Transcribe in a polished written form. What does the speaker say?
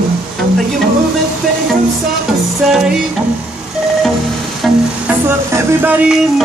How you move that thing from side to side. For everybody in.